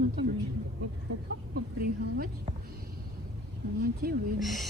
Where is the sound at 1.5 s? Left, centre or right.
Right.